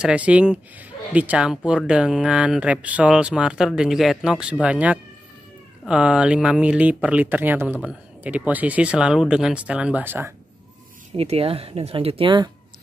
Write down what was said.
Racing dicampur dengan Repsol Smarter dan juga Etnox sebanyak 5 mili per liternya teman-teman. Jadi posisi selalu dengan setelan basah gitu ya. Dan selanjutnya